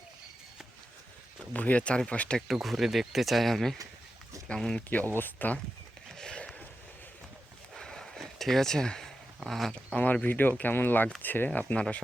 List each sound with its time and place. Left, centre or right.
1.5 s speech: left
2.5 s speech: centre
5.1 s speech: left
6.1 s a sound: centre
7.8 s a sound: centre
9.5 s speech: centre
9.9 s speech: left
10.2 s speech: left
11.4 s speech: left